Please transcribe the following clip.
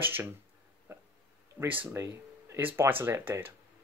Question recently, is buy-to-let dead?